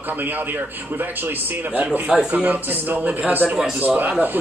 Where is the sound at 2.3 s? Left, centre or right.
Right.